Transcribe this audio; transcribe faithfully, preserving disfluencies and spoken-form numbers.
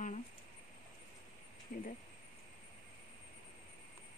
ആണ് ഇത്.